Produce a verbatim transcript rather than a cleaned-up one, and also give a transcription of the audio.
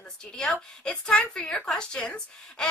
The studio. It's time for your questions.